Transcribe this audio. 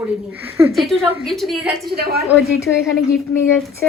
জেঠু সব গিফট নিয়ে যাচ্ছে সেটা বল। ও জেঠু এখানে গিফট নিয়ে যাচ্ছে।